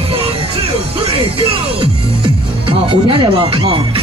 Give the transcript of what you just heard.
哦，有听到无？哦。